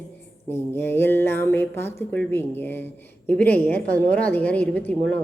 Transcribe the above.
நீங்கள் எல்லாமே பார்த்துக்கொள்வீங்க. எபிரேயர் 11ஆம் அதிகாரம் 23ஆம்.